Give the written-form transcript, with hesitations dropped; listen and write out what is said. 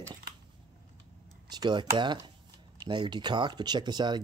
Just go like that. Now you're decocked, but check this out.